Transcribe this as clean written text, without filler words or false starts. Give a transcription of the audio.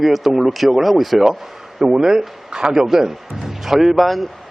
였던 걸로 기억을 하고 있어요. 오늘 가격은 절반